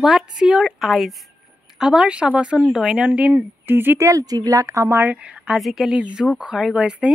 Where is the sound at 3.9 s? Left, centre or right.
Right.